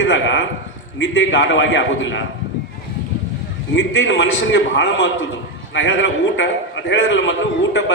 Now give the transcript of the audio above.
ಇದ್ದಾಗ ನಿದ್ದೆ ಗಾಢವಾಗಿ ಆಗೋದಿಲ್ಲ. ನಿದ್ದೆ ಮನುಷ್ಯನಿಗೆ ಬಹಳ ಮಹತ್ವದ್ದು. ನಾ ಹೇಳಿದ್ರೆ ಊಟ, ಅದು ಹೇಳಿದ್ರಲ್ಲ ಮೊದಲು ಊಟ.